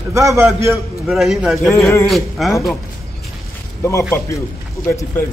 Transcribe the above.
Va voir vieux Ibrahim. Hey, pardon. Donne-moi papier, ou bien tu payes.